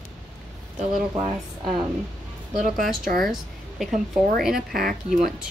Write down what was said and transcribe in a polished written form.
The little glass jars. They come 4 in a pack. You want